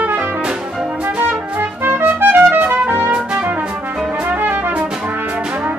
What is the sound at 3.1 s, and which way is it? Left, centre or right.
Music, right.